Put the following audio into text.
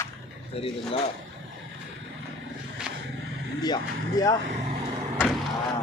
தெரியுதுங்களா? India. India.